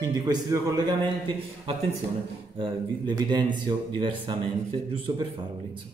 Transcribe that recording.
Quindi questi due collegamenti, attenzione, li evidenzio diversamente, giusto per farveli, insomma,